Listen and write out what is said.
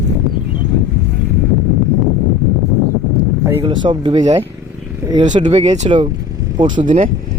আর এগুলো সব ডুবে যায়, এগুলো সব ডুবে গিয়েছিলো পরশু দিনে।